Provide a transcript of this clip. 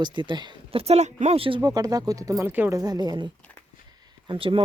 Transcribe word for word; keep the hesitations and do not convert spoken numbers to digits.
व्यवस्थित आहे. तर चला, मावशीच बोकाड दाखवते तुम्हाला केवढं झाले. आणि आमचे.